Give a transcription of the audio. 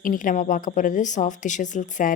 இன்றைக்கி நம்ம பார்க்க போகிறது soft tissue silk saree.